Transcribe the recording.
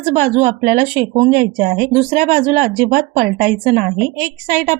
बाजू आपल्याला शेकून घ्यायची आहे, दुसऱ्या बाजूला अजिबात पलटायचं नाही. एक साइड.